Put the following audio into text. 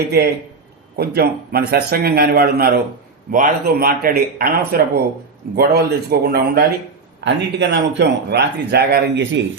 అయితే కొంచెం మన సత్సంగం కాని వాళ్ళు ఉన్నారో వాళ్ళతో మాట్లాడి అనవసరపు గొడవలు తెచ్చుకోకుండా ఉండాలి. అన్నిటికన్నా ముఖ్యం రాత్రి జాగారం చేసి.